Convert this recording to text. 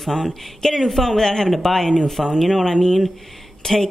Phone. Get a new phone without having to buy a new phone, you know what I mean? Take